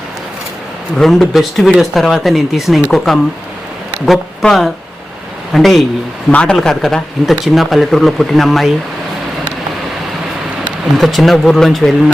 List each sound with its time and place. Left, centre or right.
0.9 s speech: centre
6.3 s speech: centre
10.9 s speech: centre